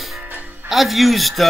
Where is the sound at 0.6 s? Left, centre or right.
Centre.